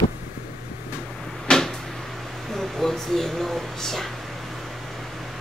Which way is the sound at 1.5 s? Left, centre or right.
Left.